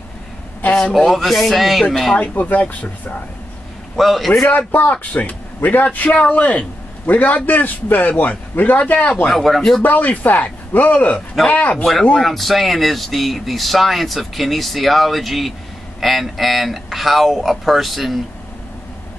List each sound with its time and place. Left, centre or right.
0.9 s speech: centre
2.1 s a man's voice: left
3.9 s a man's voice: centre
4.5 s a man's voice: left
9.3 s speech: centre
9.8 s a man's voice: left
12.2 s speech: centre